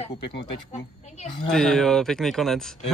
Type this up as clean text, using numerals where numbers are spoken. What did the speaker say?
Takovou pěknou tečku. Ty jo, pěkný konec.